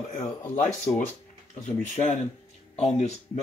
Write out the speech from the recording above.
A light source that's going to be shining on this.